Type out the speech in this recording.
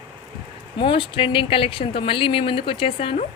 Most trending కలెక్షన్తో మళ్ళీ మీ ముందుకు వచ్చేసాను.